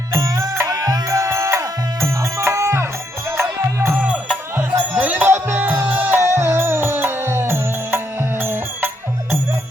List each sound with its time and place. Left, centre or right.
0.2 s music: right
4.0 s music: centre